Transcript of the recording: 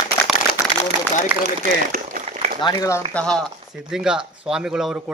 ಈ ಒಂದು ಕಾರ್ಯಕ್ರಮಕ್ಕೆ ದಾನಿಗಳಾದಂತಹ ಸಿದ್ಧಲಿಂಗ ಸ್ವಾಮಿಗಳವರು ಕೂಡ.